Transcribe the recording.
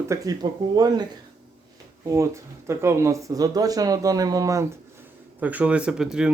Такий пакувальник. От, така у нас задача на даний момент. Так що Леся Петрівна.